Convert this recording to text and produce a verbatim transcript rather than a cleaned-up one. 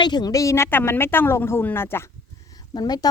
ไม่ถึงดีนะ แต่มันไม่ต้องลงทุนนะจ๊ะ มันไม่ต้อง